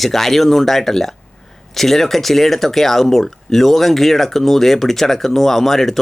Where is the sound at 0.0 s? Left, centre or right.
Centre.